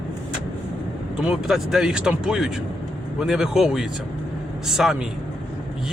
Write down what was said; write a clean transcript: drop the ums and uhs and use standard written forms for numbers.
Тому ви питаєте, де їх штампують, вони виховуються самі.